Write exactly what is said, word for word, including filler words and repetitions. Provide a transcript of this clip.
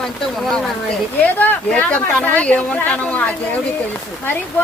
అంతే ఉన్నాం అంతే. ఏదో ఏ తింటానో ఏముంటానో ఆ దేవుడికి తెలుసు. మరి.